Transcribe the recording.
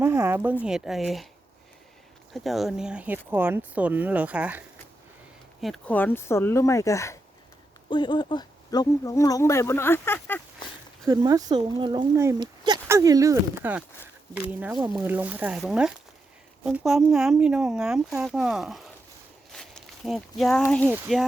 มาหาเบิ่งเห็ดไอ เขาเจ้าเอิ้นเนี่ยเห็ดขอนสนเหรอคะ เห็ดขอนสนหรือไม่กะ อุ้ยอุ้ยอุ้ยลงลงลงได้บ่เนาะ ขึ้นมาสูงแล้วลงในไม่จ้าให้ลื่นค่ะ ดีนะว่ามือลงมาได้บ้างนะ เบิ่งความงามพี่น้องงามค่ะก็ เห็ดยาเห็ดยา